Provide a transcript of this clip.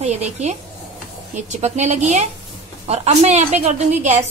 ये देखिए ये चिपकने लगी है। और अब मैं यहाँ पे कर दूंगी गैस।